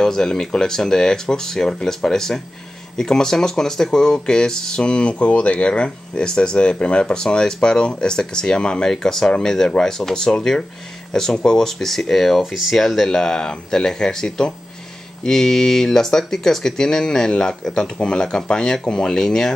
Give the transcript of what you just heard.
De mi colección de Xbox y a ver qué les parece. Y comencemos con este juego que es un juego de guerra. Este es de primera persona de disparo. Este que se llama America's Army: The Rise of the Soldier. Es un juego oficial del ejército. Y las tácticas que tienen tanto como en la campaña como en línea.